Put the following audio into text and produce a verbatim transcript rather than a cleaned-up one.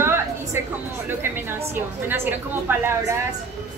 Hice como lo que me nació, me nacieron como palabras.